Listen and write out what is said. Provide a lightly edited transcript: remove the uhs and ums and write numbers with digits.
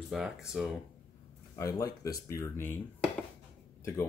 Back, so I like this beer name to go.